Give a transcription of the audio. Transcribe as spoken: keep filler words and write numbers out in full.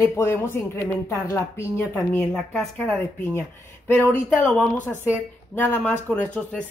Le podemos incrementar la piña también, la cáscara de piña. Pero ahorita lo vamos a hacer nada más con estos tres.